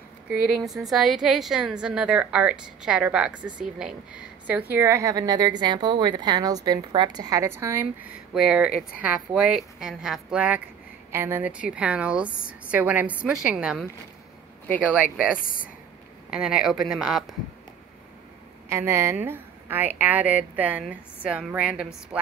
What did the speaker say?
Greetings and salutations, another art chatterbox this evening. So here I have another example where the panel's been prepped ahead of time, where it's half white and half black, and then the two panels. So when I'm smushing them, they go like this, and then I open them up, and then I added then some random